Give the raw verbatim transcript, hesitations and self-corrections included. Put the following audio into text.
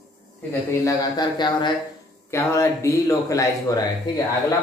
ठीक है, तो ये लगातार क्या हो रहा है, क्या हो रहा है, डीलोकलाइज हो रहा है, ठीक है। अगला।